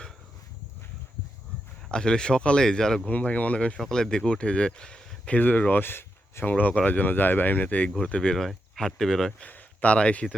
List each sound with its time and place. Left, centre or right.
1.9 s speech: centre
3.1 s speech: centre
3.8 s speech: centre; by 6.5 s left
6.5 s speech: centre
7.9 s speech: centre
9.4 s speech: centre